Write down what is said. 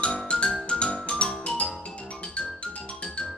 (no speech)